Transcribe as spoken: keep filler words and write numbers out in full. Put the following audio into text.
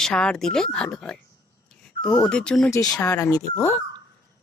সার দিলে ভালো হয়। তো ওদের জন্য যে সার আমি দেব।